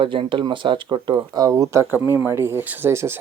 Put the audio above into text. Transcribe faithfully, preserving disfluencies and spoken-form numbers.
Gentle massage ಕೊಟ್ಟು ಆ ಊತ ಕಮ್ಮಿ ಮಾಡಿ ಎಕ್ಸಸೈಸಸ್.